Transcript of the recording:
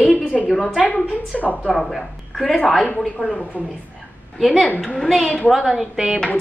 네이비색 이런 짧은 팬츠가 없더라고요. 그래서 아이보리 컬러로 구매했어요. 얘는 동네에 돌아다닐 때